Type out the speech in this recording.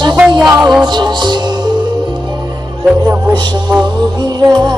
是否要珍惜？仍然会是某一人。